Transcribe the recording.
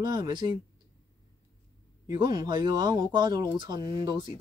啦，係咪先？如果唔係嘅話，我瓜咗老襯，到時。